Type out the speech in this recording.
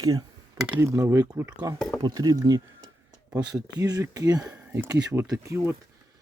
Потрібна викрутка, потрібні пасатіжики, якісь отакі от.